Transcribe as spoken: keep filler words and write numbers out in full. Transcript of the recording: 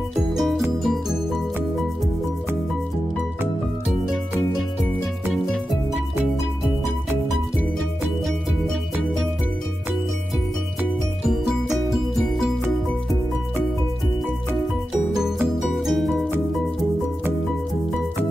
(no speech)